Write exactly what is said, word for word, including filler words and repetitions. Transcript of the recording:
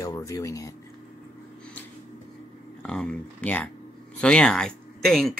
Reviewing it. Um, yeah. So yeah, I think.